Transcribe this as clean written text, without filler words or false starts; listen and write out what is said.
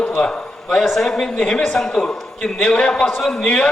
भैयासाहेब, मी नेहमी सांगतो की नेवऱ्यापासून न्यूयॉर्क.